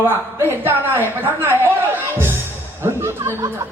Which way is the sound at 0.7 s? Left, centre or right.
Right.